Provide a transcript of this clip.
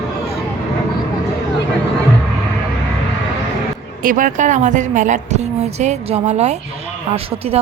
এবারকার আমাদের মেলার থিম হয়েছে যমালয় আর সতীদাহ।